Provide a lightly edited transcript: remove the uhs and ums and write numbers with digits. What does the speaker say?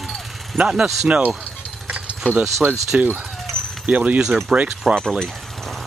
Not enough snow for the sleds to be able to use their brakes properly.